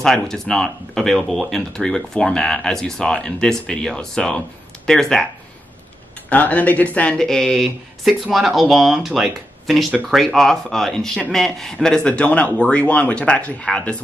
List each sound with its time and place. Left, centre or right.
0.0 s speech: centre
6.2 s speech: left
7.2 s speech: centre